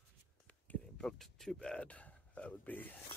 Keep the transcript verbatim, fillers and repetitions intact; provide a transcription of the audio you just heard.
getting poked too bad. That would be